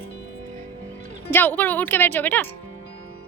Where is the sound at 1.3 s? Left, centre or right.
Centre.